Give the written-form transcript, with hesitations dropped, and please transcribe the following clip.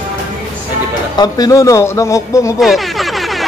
Hindi pala. Ang pinuno ng Hukbong Hubo.